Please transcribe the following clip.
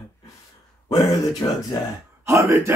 Where are the drugs at? Harvey.